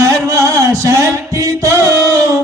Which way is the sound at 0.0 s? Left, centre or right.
Right.